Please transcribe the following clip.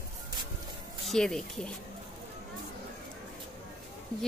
ये देखिए।